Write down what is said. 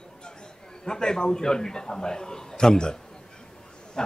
2 मिनिटं थांबा. थांबतात.